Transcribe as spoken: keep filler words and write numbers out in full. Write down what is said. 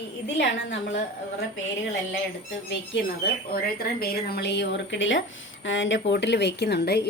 ഇതിലാണ് നമ്മൾ അവരുടെ പേരുകളെല്ലാം എടുത്ത് വെക്കുന്നത്. ഓരോരുത്തരുടെയും പേര് നമ്മൾ ഈ ഓർക്കിഡിൽ അതിന്റെ പോട്ടിൽ വെക്കുന്നുണ്ട്.